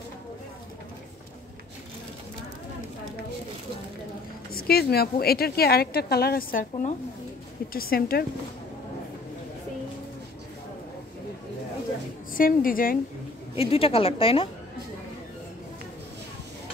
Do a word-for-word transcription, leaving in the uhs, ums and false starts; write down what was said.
Excuse me আপু, এটার কি আরেকটা কালার আছে আর কোনো? এটা সেমটার সেম ডিজাইন, এই দুইটা কালার তাই না?